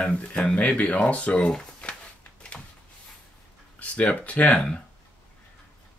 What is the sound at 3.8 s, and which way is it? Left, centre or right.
Speech, left.